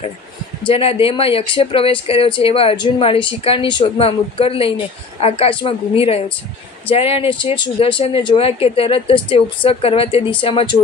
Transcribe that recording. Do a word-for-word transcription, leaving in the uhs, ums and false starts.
જેના દેહમાં યક્ષે પ્રવેશ કર્યો છે એવા અર્જુન માળી શિકારની શોધમાં મુદ્ગર લઈને આકાશમાં ઘૂમી રહ્યો છે. જ્યારે એણે શેઠ સુદર્શનને જોયા કે તરત જ તે ઉપસર્ગ કરવા તે દિશામાં.